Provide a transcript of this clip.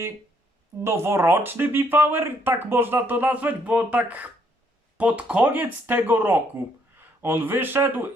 Noworoczny B-Power, tak można to nazwać, bo tak pod koniec tego roku on wyszedł.